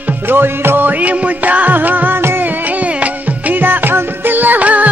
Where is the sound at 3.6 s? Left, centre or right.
Right.